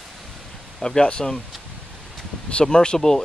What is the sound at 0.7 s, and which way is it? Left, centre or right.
Speech, left.